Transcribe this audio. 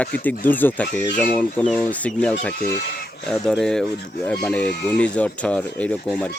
প্রাকৃতিক দুর্যোগ থাকে, যেমন কোনো সিগন্যাল থাকে, ধরে মানে ঘূর্ণিঝড় টড় এইরকম আর।